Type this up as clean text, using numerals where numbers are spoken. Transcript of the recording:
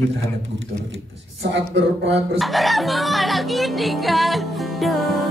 Terhadap Guntur gitu sih. Saat berperan bersama Anak ini kan.